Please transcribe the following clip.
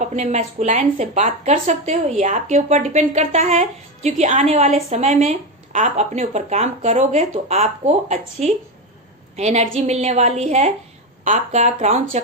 अपने मैस्कुलाइन से बात कर सकते हो, ये आपके ऊपर डिपेंड करता है, क्योंकि आने वाले समय में आप अपने ऊपर काम करोगे तो आपको अच्छी एनर्जी मिलने वाली है। आपका क्राउन चक्र।